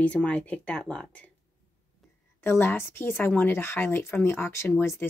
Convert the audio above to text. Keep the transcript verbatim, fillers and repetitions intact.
Reason why I picked that lot. The last piece I wanted to highlight from the auction was this.